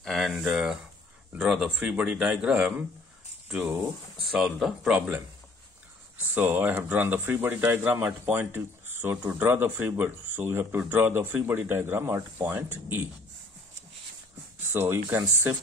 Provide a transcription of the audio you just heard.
And draw the free body diagram to solve the problem. So I have drawn the free body diagram at point E. So to draw the free body, so you have to draw the free body diagram at point E. So you can shift